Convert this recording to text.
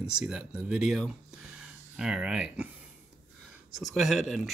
Can see that in the video. All right, so let's go ahead and